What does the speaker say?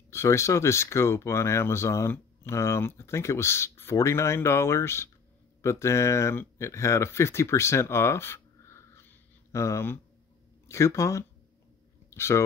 So I saw this scope on Amazon. I think it was $49, but then it had a 50% off coupon. So